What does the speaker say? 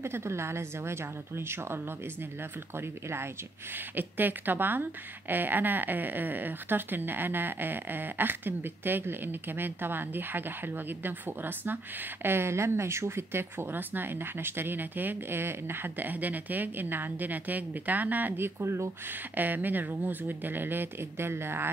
بتدل على الزواج على طول إن شاء الله بإذن الله في القريب العاجل. التاج طبعا أنا اخترت إن أنا أختم بالتاج، لأن كمان طبعا دي حاجة حلوة جدا فوق راسنا. لما نشوف التاج فوق راسنا إن إحنا اشترينا تاج، إن حد أهدانا تاج، إن عندنا تاج بتاعنا، دي كله من الرموز والدلالات الدالة.